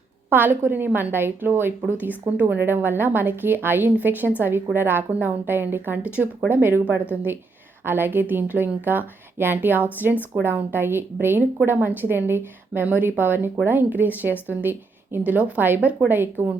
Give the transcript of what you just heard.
పాలకూరని మన డైట్లో ఇప్పుడు తీసుకుంటూ ఉండడం వల్ల మనకి I infections అవి కూడా రాకుండా ఉంటాయండి. కంటి చూపు కూడా మెరుగుపడుతుంది. అలాగే దీంట్లో ఇంకా యాంటీ ఆక్సిడెంట్స్ కూడా ఉంటాయి. బ్రెయిన్కి కూడా మంచిదండి. మెమొరీ పవర్ని కూడా ఇంక్రీజ్ చేస్తుంది. ఇందులో ఫైబర్ కూడా ఎక్కువ.